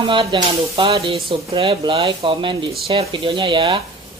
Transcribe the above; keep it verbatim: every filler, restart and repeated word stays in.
Ahmad. Jangan lupa di subscribe, like, komen, di share videonya ya.